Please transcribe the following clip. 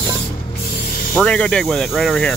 We're gonna go dig with it right over here.